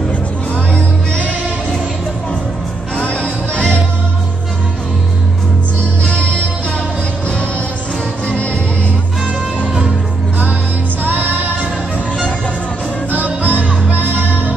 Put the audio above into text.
Are you ready? Are you able to live out with us today? Are you tired of running around?